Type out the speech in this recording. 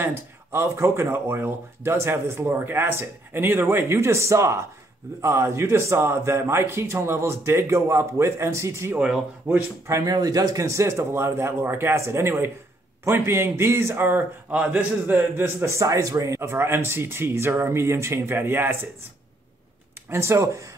Of coconut oil does have this lauric acid. And either way, you just saw that my ketone levels did go up with MCT oil, which primarily does consist of a lot of that lauric acid. Anyway, point being, these are this is the size range of our MCTs, or our medium chain fatty acids. And so